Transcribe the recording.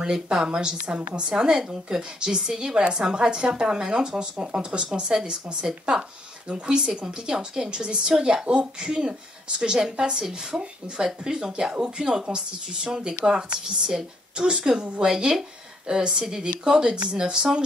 L'est pas. Moi, ça me concernait. Donc, j'ai essayé, voilà, c'est un bras de fer permanent entre ce qu'on cède et ce qu'on cède pas. Donc oui, c'est compliqué. En tout cas, une chose est sûre, il n'y a aucune... Ce que j'aime pas, c'est le faux, une fois de plus. Donc, il n'y a aucune reconstitution de décor artificiel. Tout ce que vous voyez, c'est des décors de 1900.